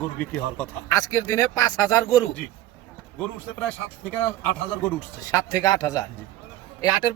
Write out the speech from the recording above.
গরু বিক্রি হওয়ার কথা। আজকের দিনে 5,000 গরু। জি, গরু উঠছে প্রায় 7 থেকে 8 হাজার গরু উঠছে। 7 থেকে 8 হাজার। এই আটের।